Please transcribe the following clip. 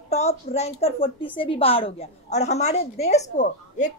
Top ranker 40 से भी बाहर हो गया और हमारे देश को एक।